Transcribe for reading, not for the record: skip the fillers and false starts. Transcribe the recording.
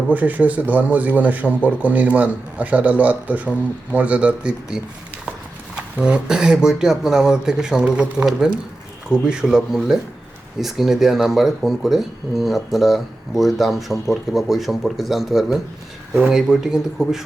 সর্বশেষ রয়েছে ধর্ম জীবনের সম্পর্ক নির্মাণ, আশার আলো, আত্মমর্যাদা তৃপ্তি। এই বইটি আপনারা আমাদের থেকে সংগ্রহ করতে পারবেন খুবই সুলভ মূল্যে। স্ক্রিনে দেওয়া নাম্বারে ফোন করে আপনারা বইয়ের দাম সম্পর্কে বা বই সম্পর্কে জানতে পারবেন। এবং এই বইটি কিন্তু খুবই